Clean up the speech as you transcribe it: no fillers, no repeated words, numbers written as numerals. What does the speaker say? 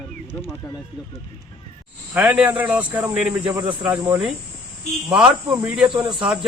కూడా మాట్లాడాల్సిందిగా కోరుతున్నాను. హాయ్ అండి, అందరికీ నమస్కారం. నేను మీ జబర్దస్త్ రాజమౌళి. మార్పు మీడియాతోనే సాధ్యం.